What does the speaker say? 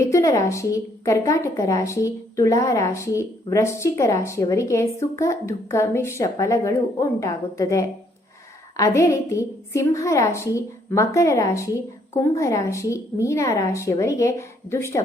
ಮಿಥುನ ರಾಶಿ, ಕರ್ಕಾಟಕ ರಾಶಿ, ತುಲಾ ರಾಶಿ, ವೃಶ್ಚಿಕ ರಾಶಿಯವರಿಗೆ ಸುಖ ದುಃಖ ಮಿಶ್ರ ಫಲಗಳು ಉಂಟಾಗುತ್ತದೆ. ಅದೇ ರೀತಿ ಸಿಂಹ ರಾಶಿ, ಮಕರ ರಾಶಿ, ಕುಂಭ ರಾಶಿ, ಮೀನ ರಾಶಿಯವರಿಗೆ ದುಷ್ಟ.